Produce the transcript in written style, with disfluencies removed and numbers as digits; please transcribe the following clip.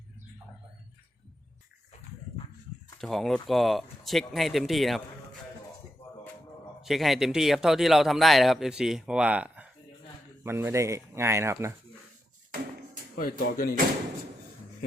เจ้าของรถก็เช็คให้เต็มที่นะครับ เช็คให้เต็มที่ครับเท่าที่เราทำได้นะครับ FC เพราะว่า มันไม่ได้ง่ายนะครับนะ ค่อยต่อกันนี่